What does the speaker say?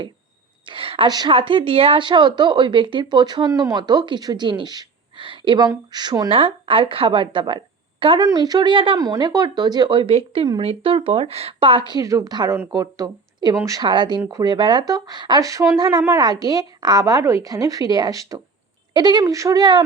আর সাথে দিয়ে আসা হতো ওই ব্যক্তির পছন্দ মতো কিছু জিনিস এবং সোনা আর খাবার দাবার। কারণ মিশরীয়রা মনে করতো যে ওই ব্যক্তি মৃত্যুর পর পাখির রূপ ধারণ করত এবং সারাদিন ঘুরে বেড়াতো আর সন্ধ্যা নামার আগে আবার ওইখানে ফিরে আসতো। এটাকে মিশরীয়রা।